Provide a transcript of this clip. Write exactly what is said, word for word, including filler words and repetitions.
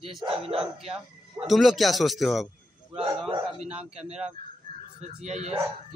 देश का भी नाम किया। तुम लोग क्या सोचते हो अब? पूरा गांव का भी नाम किया। मेरा सोच यही है।